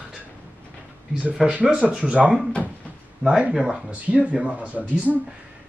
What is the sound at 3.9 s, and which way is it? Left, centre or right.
Speech, right.